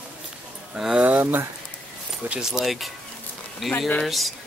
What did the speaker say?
Which is like New Year's.